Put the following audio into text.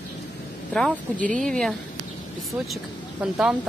Травку, деревья, песочек, фонтан.